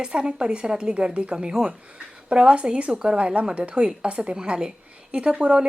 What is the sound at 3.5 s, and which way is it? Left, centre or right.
A woman's voice, right.